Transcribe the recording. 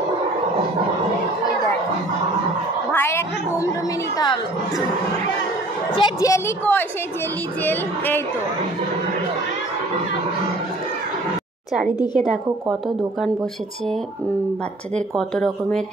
ওই দেখ, ভাইয়ের একটা ডুমডুমি নিতে হবে। সে জেলি কই, সে জেলি জেল, এই তো। চারিদিকে দেখো কত দোকান বসেছে, বাচ্চাদের কত রকমের।